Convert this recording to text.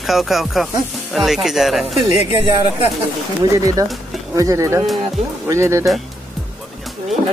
खाओ खाओ खाओ, लेके जा रहा है, लेके जा रहा है। मुझे दे दो, मुझे दे दो, मुझे दे दो।